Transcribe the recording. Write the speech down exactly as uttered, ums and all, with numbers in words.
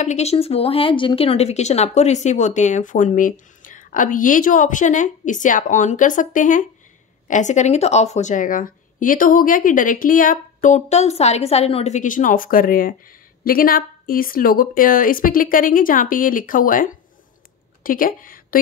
Applications वो हैं जिनके नोटिफिकेशन आपको रिसीव होते हैं फ़ोन में। अब ये जो ऑप्शन है इससे आप ऑन कर सकते हैं, ऐसे करेंगे तो ऑफ हो जाएगा। ये तो हो गया कि डायरेक्टली आप टोटल सारे के सारे नोटिफिकेशन ऑफ कर रहे हैं, लेकिन आप इस लोगो इस पर क्लिक करेंगे जहाँ पे ये लिखा हुआ है, ठीक है, तो।